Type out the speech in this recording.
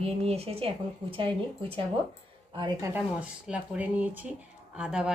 নিয়ে এসেছি, এখন কুচাইনি, কুচাবো। আর এখানটা মশলা করে নিয়েছি, আদা।